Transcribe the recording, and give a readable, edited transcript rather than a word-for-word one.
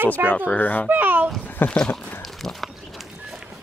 Sprout for her, huh? Sprout.